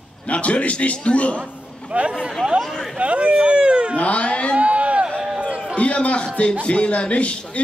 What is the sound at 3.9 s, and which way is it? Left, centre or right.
Speech, left.